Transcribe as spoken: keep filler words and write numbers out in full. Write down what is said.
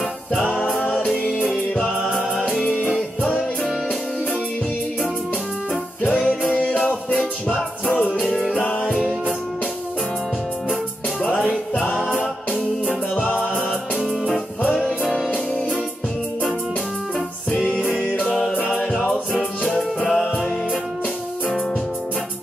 Da die war die Heidi, geh nicht auf den Schwarzwald Leid. Weil die Taten warten heiten, sie war ein Ausrutscher frei.